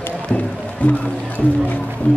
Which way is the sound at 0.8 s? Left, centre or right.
Left.